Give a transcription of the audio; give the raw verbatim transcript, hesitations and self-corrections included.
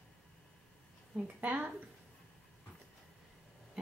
Like that.